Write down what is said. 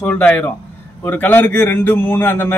Sold ஆயிரும். ஒரு கலருக்கு 2 3 அந்த மாதிரி.